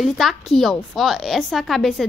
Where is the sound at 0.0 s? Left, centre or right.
Centre.